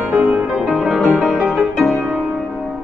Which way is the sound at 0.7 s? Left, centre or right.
Centre.